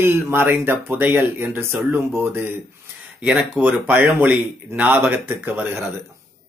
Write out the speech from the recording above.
மறைந்த புதையல் என்று சொல்லும்போது எனக்கு ஒரு பழமொழி ஞாபகத்துக்கு வருகிறது.